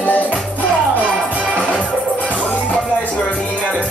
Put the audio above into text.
Only for nice girl.